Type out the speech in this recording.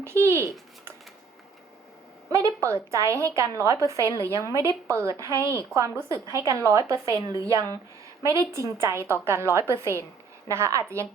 ที่ ไม่ได้เปิดใจให้กัน100%หรือยังไม่ได้เปิดให้ความรู้สึกให้กัน100%หรือยังไม่ได้จริงใจต่อกัน100%นะคะ อาจจะยัง